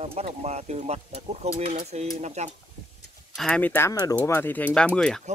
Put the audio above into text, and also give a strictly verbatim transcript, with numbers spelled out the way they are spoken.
Bắt đầu mà từ mặt cốt không lên nó xây năm trăm. hai mươi tám mà đổ vào thì thành ba mươi à? Không.